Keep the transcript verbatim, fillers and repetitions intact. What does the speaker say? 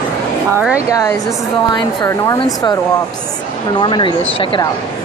All right, guys, this is the line for Norman's Photo Ops for Norman Reedus. Check it out.